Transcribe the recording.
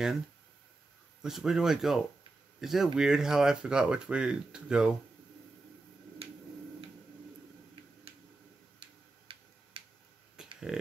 Which way do I go? Is it weird how I forgot which way to go? Okay.